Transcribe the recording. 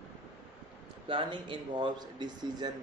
Planning involves decision.